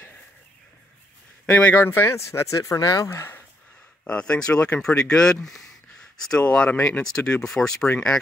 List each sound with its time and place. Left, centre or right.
1.4 s speech: left
1.9 s speech: left
3.1 s speech: left
4.0 s speech: centre